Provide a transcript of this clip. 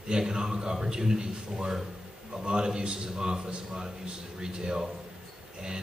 The economic opportunity for a lot of uses of office, a lot of uses of retail, and